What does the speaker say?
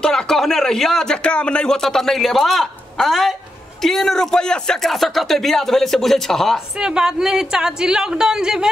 तोरा कहने रहिया जे काम नहीं होता त नहीं लेबा। आय 3 रुपया सैकड़ा से कते ब्याज भेलै से बुझै छह? से बात नहीं चाची, लॉकडाउन जे।